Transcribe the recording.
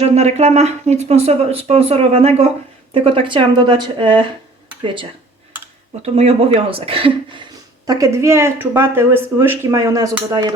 Żadna reklama, nic sponsorowanego, tylko tak chciałam dodać, wiecie, bo to mój obowiązek. Takie dwie czubate łyżki majonezu dodaję.